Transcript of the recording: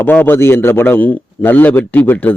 சபாபதி என்ற படம் நல்ல வெற்றி பெற்றது.